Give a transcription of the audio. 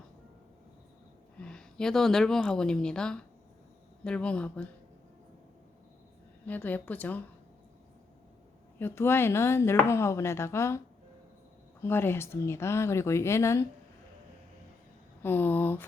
얘도 넓은 화분입니다. 넓은 화분. 얘도 예쁘죠? 이 두 아이는 넓은 화분에다가 분갈이 했습니다. 그리고 얘는